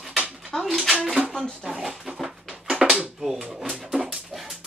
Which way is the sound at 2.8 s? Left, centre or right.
Right.